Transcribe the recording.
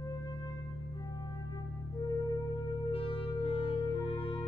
(no speech)